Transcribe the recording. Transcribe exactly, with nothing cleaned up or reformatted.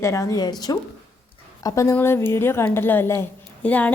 തരാമെന്ന് വിചാരിച്ചു. അപ്പം നിങ്ങൾ വീഡിയോ കണ്ടല്ലോ അല്ലേ? ഇതാണ്.